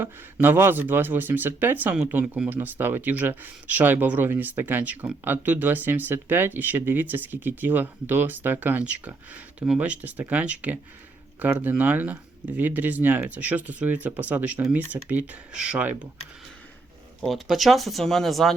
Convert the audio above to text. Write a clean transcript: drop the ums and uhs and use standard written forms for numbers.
На вазу 2,85 саму тонку можна ставити, і вже шайба вровень із стаканчиком. А тут 2,75, і ще дивіться, скільки тіла до стаканчика. Тому, бачите, стаканчики кардинально відрізняються. Що стосується посадочного місця під шайбу. От, по часу це в мене зайняло.